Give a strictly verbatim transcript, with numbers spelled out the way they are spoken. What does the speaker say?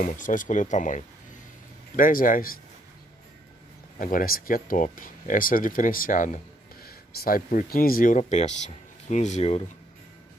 Só escolher o tamanho. dez reais. Agora essa aqui é top. Essa é diferenciada. Sai por quinze euros a peça. quinze euros.